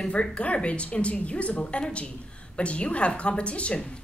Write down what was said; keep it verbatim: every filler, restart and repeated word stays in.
Convert garbage into usable energy, but you have competition.